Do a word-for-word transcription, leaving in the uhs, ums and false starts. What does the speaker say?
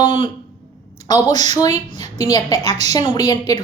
অবশ্যই তিনি একটা অ্যাকশন ওরিয়েন্টেড।